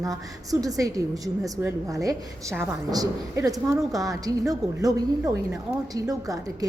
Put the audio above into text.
ကဆုတံဆိပ်တွေကိုယူမယ်ဆိုတဲ့လူကလည်းရှားပါတယ်ရှင်။အဲ့တော့ကျမတို့ကဒီအလုပ်ကိုလုပ်ရင်းလုပ်ရင်းနဲ့အော်ဒီအလုပ်ကတကယ်။